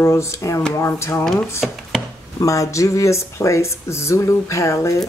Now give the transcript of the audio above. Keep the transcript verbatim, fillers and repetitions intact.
And warm tones. My Juvia's Place Zulu palette.